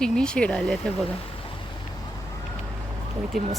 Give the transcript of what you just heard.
तिन्ही शेड आले आहेत, हे बघा. इथे मस्त.